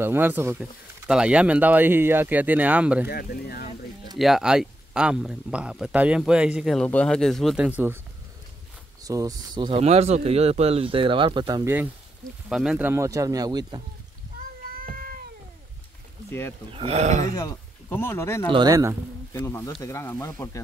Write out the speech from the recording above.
Almuerzo, porque hasta la ya me andaba ahí ya que ya tiene hambre. Ya tenía hambre. Ya hay hambre. Va, pues está bien, pues ahí sí que los voy a dejar que disfruten sus almuerzos, que yo después de grabar, pues también. Para mientras me voy a echar mi agüita. Cierto. ¿Cómo Lorena? Lorena. Que nos mandó este gran almuerzo porque